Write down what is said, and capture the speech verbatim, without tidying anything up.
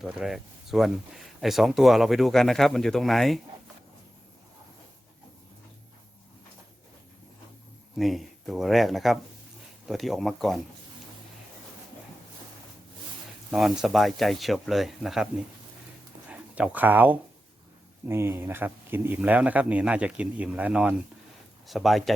ตัวแรก ส่วนไอ้สองตัวเราไปดูกันนะครับ มันอยู่ตรงไหน นี่ตัวแรกนะครับ ตัวที่ออกมาก่อน นอนสบายใจเฉิบเลยนะครับนี่ เจ้าขาว นี่นะครับ กินอิ่มแล้วนะครับ นี่น่าจะกินอิ่มแล้วนอน สบายใจ